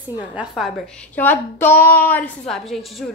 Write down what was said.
Assim, ó, da Faber. Que eu adoro esses lápis, gente, juro.